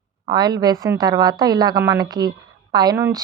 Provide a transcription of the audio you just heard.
Oil వేసిన తర్వాత ఇలాగ మనకి పైనుంచి.